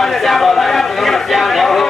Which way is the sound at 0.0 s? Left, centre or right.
Centre.